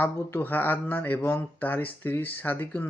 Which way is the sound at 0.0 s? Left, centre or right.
Left.